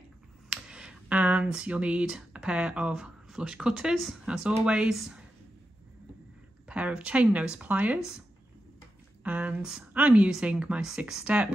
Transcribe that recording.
And you'll need a pair of flush cutters, as always, a pair of chain nose pliers, and I'm using my 6-step.